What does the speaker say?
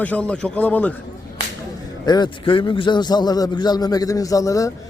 Maşallah çok kalabalık. Evet, köyümün güzel insanları, güzel memleketimin insanları.